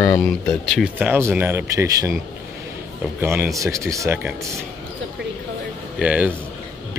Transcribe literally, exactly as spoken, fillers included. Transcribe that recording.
From the two thousand adaptation of Gone in sixty Seconds. It's a pretty color. Yeah, it's